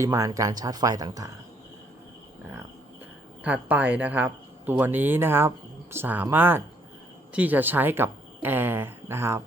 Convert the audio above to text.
ริมาณการชาร์จไฟต่างๆนะครับ ถัดไปนะครับตัวนี้นะครับสามารถ ที่จะใช้กับแอร์นะครับ